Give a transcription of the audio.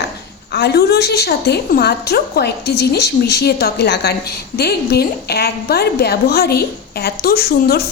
আলুর রসের সাথে মাত্র কয়েকটি জিনিস মিশিয়ে ত্বকে লাগান, দেখবেন একবার ব্যবহারেই এত সুন্দর।